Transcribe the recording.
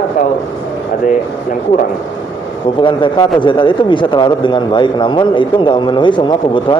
Atau ada yang kurang? Pupuk NPK atau ZA itu bisa terlarut dengan baik, namun itu nggak memenuhi semua kebutuhan.